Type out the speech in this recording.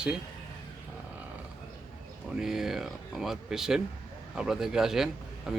উনি আমার পেশেন্ট, হাবড়া থেকে আসেন। আমি।